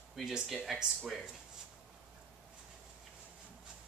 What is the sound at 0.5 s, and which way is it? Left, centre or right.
Speech, centre.